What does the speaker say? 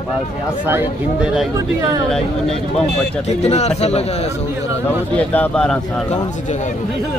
असां घिंदे रहियूं, विचींदे रहियूं, इन बहुत बचत। कितना अरसा लगा है सऊदी अरब? सऊदी 10-12 साल। कौन सी जगह पे?